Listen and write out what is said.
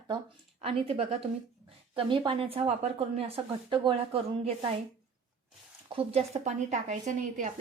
आणि ते बघा तुम्ही, कमी पाण्याचा वापर करून मी असा घट्ट गोळा करून घेत आहे. खूप जास्त पाणी टाकायचं नाही ते आपल्या.